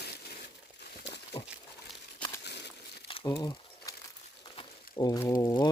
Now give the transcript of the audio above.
โอ้ โอ้โห